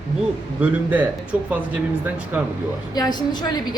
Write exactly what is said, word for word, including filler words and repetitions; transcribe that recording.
Bu bölümde çok fazla cebimizden çıkar mı diyorlar. Yani şimdi şöyle bir